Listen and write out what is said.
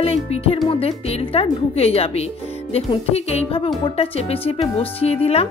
এই পিঠের মধ্যে তেলটা ঢুকে যাবে। দেখুন ঠিক এইভাবে উপরটা চেপে চেপে বসিয়ে দিলাম।